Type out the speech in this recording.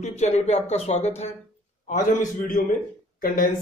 YouTube channel पे आपका स्वागत है। आज हम इस वीडियो में कंडेंसर।